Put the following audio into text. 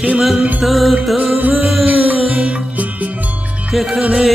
সীমান্ত তোমার যেখানে।